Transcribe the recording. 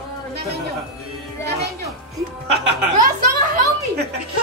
Bro, someone help me!